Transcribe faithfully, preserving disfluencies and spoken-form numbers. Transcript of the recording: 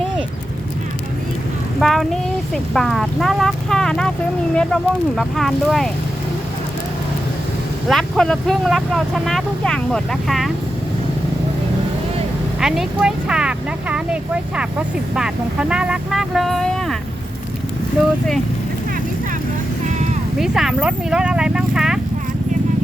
นี่ บราวนี่สิบบาท น่ารักค่ะ น่าซื้อมีเม็ดมะม่วงหิมพานต์ด้วย รับคนละครึ่งรับเราชนะทุกอย่างหมดนะคะ อันนี้กล้วยฉาบนะคะนี่กล้วยฉาบก็สิบบาทของเขาน่ารักมากเลยอ่ะ ดูสิ มีสามรสค่ะ มีสามรสมีรสอะไรบ้างคะ หวานเค็ม.